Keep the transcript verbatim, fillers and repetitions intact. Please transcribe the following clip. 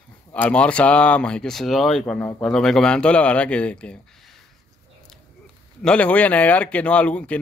Almorzamos y qué sé yo, y cuando, cuando me comentó, la verdad que, que no les voy a negar que no, algún, que